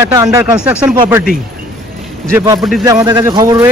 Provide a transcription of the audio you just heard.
একটা under construction property, যে প্রপার্টিতে আমাদের কাছে খবর রয়েছে।